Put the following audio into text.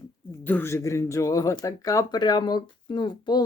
Дуже крінжова, така прямо, ну,